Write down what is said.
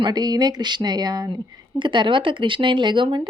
ఈయనే కృష్ణయ్య అని. ఇంకా తర్వాత కృష్ణయ్యని లెగవమంటే.